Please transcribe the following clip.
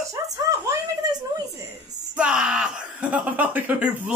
Shut up! Why are you making those noises? Ah! I felt like I'm.